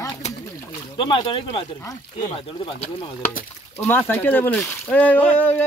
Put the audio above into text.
তো মাছ ধরে, মাছ ধরে, মাছ ধরে, মাছ ধরে। ও মাছ সাইকেল বলে। এই।